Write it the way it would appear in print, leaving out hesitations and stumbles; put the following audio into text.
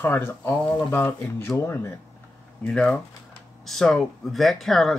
Card is all about enjoyment, you know? So that kind of